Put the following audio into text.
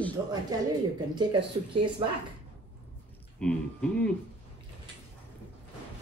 I tell you, you can take a suitcase back. Mm-hmm.